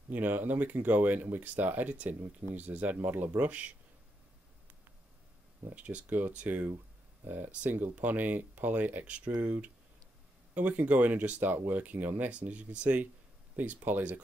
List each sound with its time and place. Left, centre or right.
0.1 s speech: right
5.8 s speech: right
7.2 s speech: right
11.4 s speech: right